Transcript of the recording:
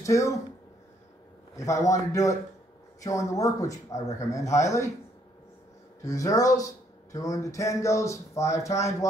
2. If I want to do it showing the work, which I recommend highly, 2 zeros, 2 into 10 goes 5 times.